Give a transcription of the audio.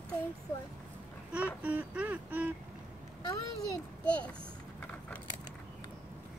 I want to do this.